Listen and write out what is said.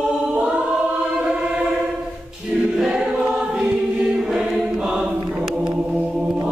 Kilewa vingi.